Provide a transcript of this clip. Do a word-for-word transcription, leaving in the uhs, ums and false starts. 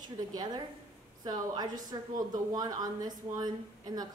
Together. So I just circled the one on this one and the